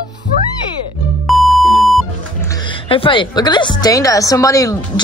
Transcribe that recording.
Free! Hey Freddy, look at this stain that somebody